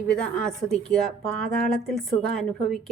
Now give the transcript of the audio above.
ജീവിതം ആസ്വദിക്കുക, പാതാളത്തിൽ സുഖം അനുഭവിക്കുക.